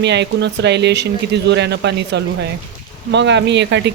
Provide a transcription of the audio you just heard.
मी ऐकूनच राहिले असेल किती जोरानं पाणी चालू आहे. मग आम्ही एका ठिकाणी.